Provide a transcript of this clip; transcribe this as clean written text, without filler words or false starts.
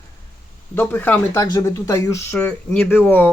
Dopychamy tak, żeby tutaj już nie było.